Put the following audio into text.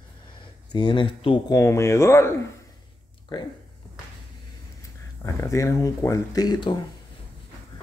Tienes tu comedor. Okay. Acá tienes un cuartito.